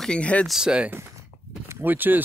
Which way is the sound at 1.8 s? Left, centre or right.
Right.